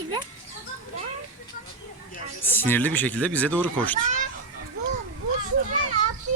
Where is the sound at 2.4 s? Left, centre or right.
Centre.